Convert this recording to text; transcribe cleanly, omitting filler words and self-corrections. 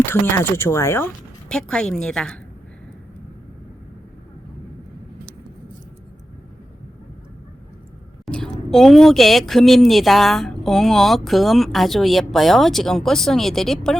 통이 아주 좋아요. 백화입니다. 옹옥의 금입니다. 옹옥 금 아주 예뻐요. 지금 꽃송이들이.